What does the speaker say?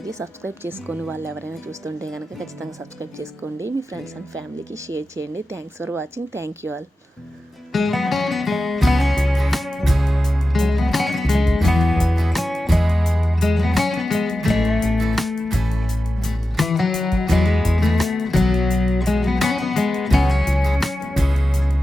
Subscribe చేసుకుని వాళ్ళు ఎవరైనా చూస్తుంటే కనుక ఖచ్చితంగా సబ్స్క్రైబ్ చేసుకోండి. మీ ఫ్రెండ్స్ అండ్ ఫ్యామిలీకి షేర్ చేయండి. Thanks for watching. Thank you all.